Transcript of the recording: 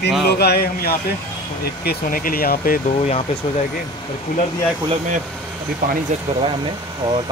3 लोग आए हम यहाँ पे, एक के सोने के लिए यहाँ पे, 2 यहाँ पे सो जाएंगे। और कूलर दिया है, कूलर में अभी पानी जस्ट भरवाया हमने और।